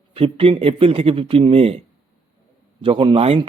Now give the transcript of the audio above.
15 April থেকে 15 মে যখন 9